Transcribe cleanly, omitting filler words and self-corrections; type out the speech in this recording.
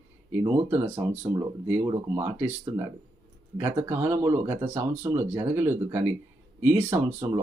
ఈ నూతన సంవత్సరంలో దేవుడు ఒక మాట ఇస్తున్నాడు. గత కాలములో, గత సంవత్సరంలో జరగలేదు, కానీ ఈ సంవత్సరంలో.